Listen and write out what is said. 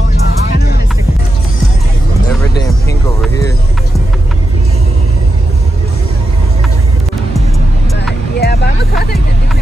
Every day in pink over here. But yeah, but I'm gonna contact the dude.